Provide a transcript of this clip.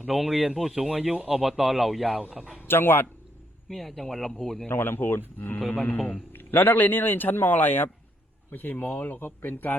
โรงเรียนผู้สูงอายุอบตเหล่ายาวครับ จังหวัด เนี่ยจังหวัดลำพูนเนี่ย จังหวัดลำพูน อำเภอบ้านโฮ่ง แล้วนักเรียนนี่นักเรียนชั้นมอะไรครับ ไม่ใช่มอหรอกครับเป็นการ